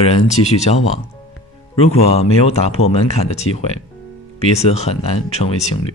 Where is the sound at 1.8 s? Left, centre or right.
Left.